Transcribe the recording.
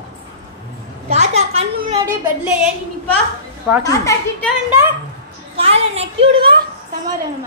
தாத்தா கண்ணு முன்னாடியே பெட்ல ஏறி நிப்பா. தாத்தா கிட்ட வந்தா காலை நக்கி விடுவா, சமாதானம்.